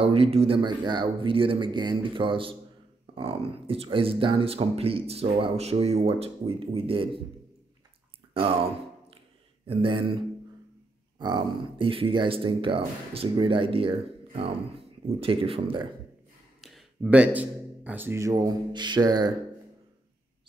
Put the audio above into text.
I'll redo them, I'll video them again because it's done, it's complete. So I'll show you what we did. And then if you guys think it's a great idea, we'll take it from there. But as usual, share,